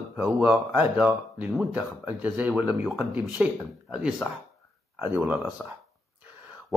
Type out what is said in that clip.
فهو عاد للمنتخب الجزائري ولم يقدم شيئا. هذه صح، هذه ولا لا صح.